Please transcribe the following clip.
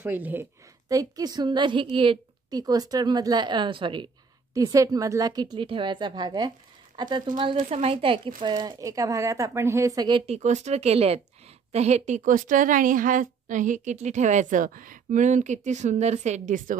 होईल हे. तर इतकी सुंदर ही टी कोस्टरमधला, सॉरी, टी सेटमधला किटली ठेवायचा भाग आहे. आता तुम्हाला जसं माहीत आहे की एका भागात आपण हे सगळे टी कोस्टर केले आहेत, तर हे टी कोस्टर आणि ही किटली ठेवायचं मिळून किती सुंदर सेट दिसतो.